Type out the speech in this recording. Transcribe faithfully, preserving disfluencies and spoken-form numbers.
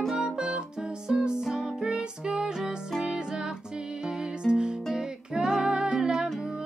M'importe son sang puisque je suis artiste et que l'amour.